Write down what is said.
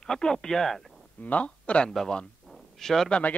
Hát lopja el. Na, rendben van. Sörbe meg.